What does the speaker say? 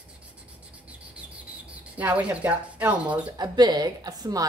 Now we have got Elmo's a big smile.